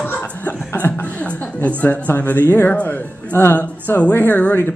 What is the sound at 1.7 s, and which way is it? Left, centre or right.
Speech, left.